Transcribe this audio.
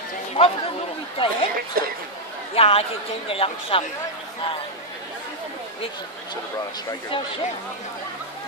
Machst du nur mit der Hand? Ja, die gehen ja langsam. Ja. Wirklich. Should have brought a striker. So schön.